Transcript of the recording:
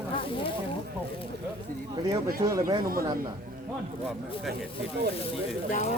ก็เลี้ยวไปซื้อเลยแม่นุ่มมันนั่นน่ะ ว่ามันก็เห็นที่นี่ที่อื่นไม่เห็น